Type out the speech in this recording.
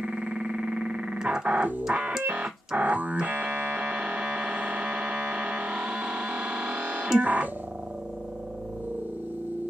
(no speech)